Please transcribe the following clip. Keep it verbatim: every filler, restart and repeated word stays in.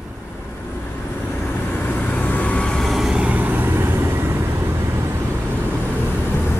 (no speech)